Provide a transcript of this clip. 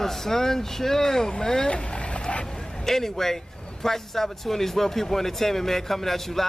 Son, chill, man. Anyway, Priceless Opportunities, Real People Entertainment, man, coming at you live.